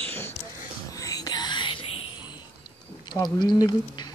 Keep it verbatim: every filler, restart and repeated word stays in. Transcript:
Probably, nigga.